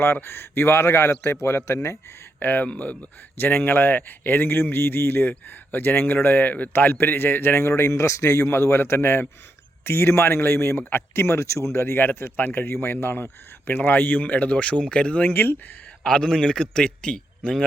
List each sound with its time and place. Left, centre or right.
0.0 s a man's voice: left
2.4 s speech: left
3.3 s a man's voice: left
15.3 s speech: left
16.0 s a man's voice: centre